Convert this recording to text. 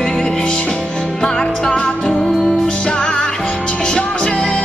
Martwa dusza dziś ożywa.